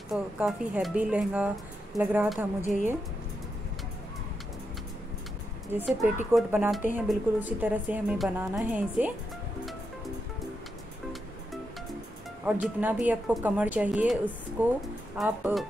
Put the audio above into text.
तो काफ़ी हैवी लहंगा लग रहा था मुझे ये। जैसे पेटीकोट बनाते हैं बिल्कुल उसी तरह से हमें बनाना है इसे। और जितना भी आपको कमर चाहिए उसको आप